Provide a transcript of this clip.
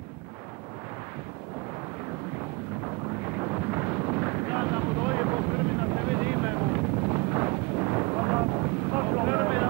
Da mu dođe po krvi da se vidi ime mu.